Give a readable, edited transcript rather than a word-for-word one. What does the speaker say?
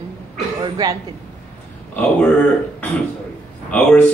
Or granted? Our